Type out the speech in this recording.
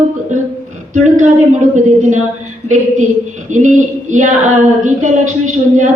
ತುಳುಕಾದೆ ಮುಡುಪುದಿತ್ತಿನ ವ್ಯಕ್ತಿ. ಇನಿ ಯಾ ಗೀತಾ ಲಕ್ಷ್ಮೀಶ್ ಒಂಜಾತ್.